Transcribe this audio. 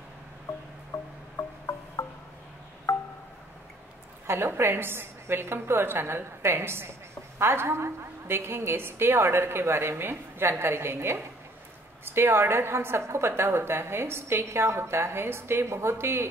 Hello friends, welcome to our channel. Friends, आज हम देखेंगे स्टे ऑर्डर के बारे में जानकारी लेंगे। स्टे ऑर्डर हम सबको पता होता है, स्टे क्या होता है। स्टे बहुत ही